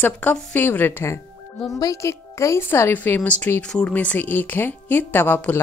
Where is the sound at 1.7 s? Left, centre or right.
Left.